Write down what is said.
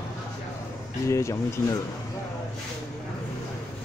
这些奖品听了。